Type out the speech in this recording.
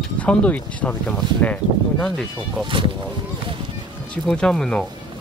サンドイッチ食べてますね。これ何でしょうか、これは。いちごジャムの。